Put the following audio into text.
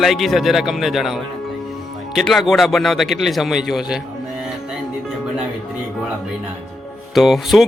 લાગી છે, જરાક અમને જણાવો. કેટલા ગોળા બનાવતા કેટલી સમય થયો છે? અમે 3 દિવસે બનાવી, 30 ગોળા બન્યા છે. તો શું?